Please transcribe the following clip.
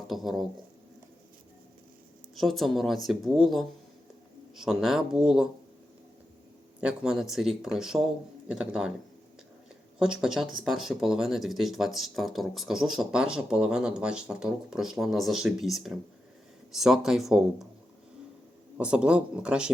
Року. Що в цьому році було, що не було, як в мене цей рік пройшов і так далі. Хочу почати з першої половини 2024 року. Скажу, що перша половина 2024 року пройшла на зашибісь прям. Все кайфово було. Особливо кращий.